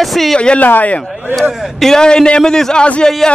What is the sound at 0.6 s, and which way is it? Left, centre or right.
Speech, left.